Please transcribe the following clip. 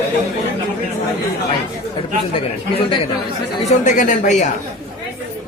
ভাই, একটু পিছন থেকে নেন, পিছন থেকে নেন, পিছন থেকে নেন ভাইয়া।